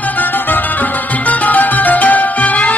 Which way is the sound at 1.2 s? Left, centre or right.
Left.